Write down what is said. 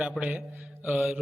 આપણે.